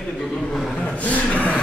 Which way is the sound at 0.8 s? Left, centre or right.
Left.